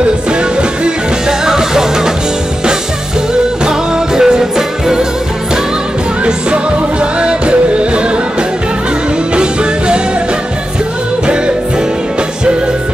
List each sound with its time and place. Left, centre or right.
0.3 s music: right
1.4 s music: centre
3.6 s music: centre
6.2 s music: right